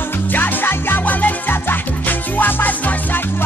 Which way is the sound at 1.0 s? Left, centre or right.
Left.